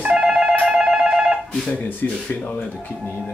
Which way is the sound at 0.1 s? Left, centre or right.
Centre.